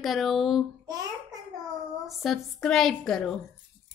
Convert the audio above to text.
करो, सब्सक्राइब करो।